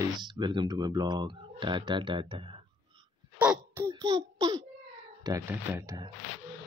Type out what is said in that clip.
Welcome to my blog. Tata tata tata tata.